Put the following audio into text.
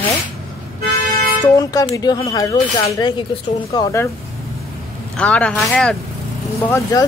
है। स्टोन का वीडियो हम हर रोज़ डाल रहे हैं क्योंकि स्टोन का ऑर्डर आ रहा है और बहुत जल्द।